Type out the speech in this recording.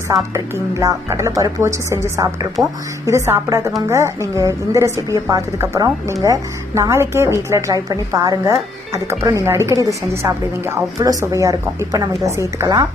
சாப்பிட்ருக்கீங்களா? கடலை பருப்பு வச்சு செஞ்சு சாப்பிட்ருப்போம். இது சாப்பிடாதவங்க நீங்கள் இந்த ரெசிபியை பார்த்ததுக்கப்புறம் நீங்கள் நாளைக்கே வீட்டில் ட்ரை பண்ணி பாருங்கள். அதுக்கப்புறம் நீங்கள் அடிக்கடி இதை செஞ்சு சாப்பிடுவீங்க, அவ்வளோ சுவையாக இருக்கும். இப்போ நம்ம இதை சேர்த்துக்கலாம்.